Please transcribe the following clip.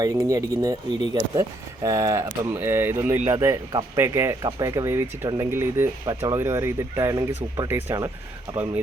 പഴങ്കഞ്ഞി അടിക്കുന്ന വീഡിയോക്കകത്ത്. അപ്പം ഇതൊന്നും ഇല്ലാതെ കപ്പയൊക്കെ വേവിച്ചിട്ടുണ്ടെങ്കിൽ ഇത് പച്ചമുളകിന് പകരം ഇതിട്ടാണെങ്കിൽ സൂപ്പർ ടേസ്റ്റാണ്. അപ്പം.